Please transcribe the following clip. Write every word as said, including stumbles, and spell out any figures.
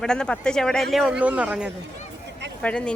ഇവിടെ നിന്ന് പത്ത് ചുവടല്ലേ ഉള്ളൂ എന്ന് പറഞ്ഞത്. അപ്പോഴും.